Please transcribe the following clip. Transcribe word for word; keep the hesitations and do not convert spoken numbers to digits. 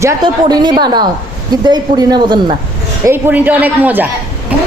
যত পুডিংই বানাও, কিন্তু এই পুডিংয়ের মতন না। এই পুডিংটা অনেক মজা।